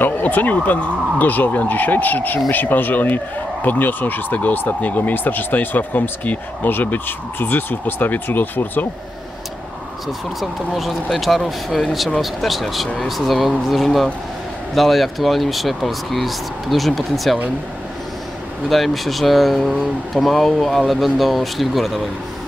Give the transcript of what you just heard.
Oceniłby pan Gorzowian dzisiaj? Czy myśli pan, że oni podniosą się z tego ostatniego miejsca? Czy Stanisław Chomski może być, cudzysłów postawię, cudotwórcą? Cudotwórcą to może tutaj czarów nie trzeba uskuteczniać. Jest to drużyna dalej aktualnie mistrzowie Polski, z dużym potencjałem. Wydaje mi się, że pomału, ale będą szli w górę tabeli.